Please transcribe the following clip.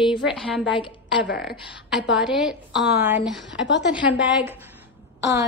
Favorite handbag ever. I bought that handbag on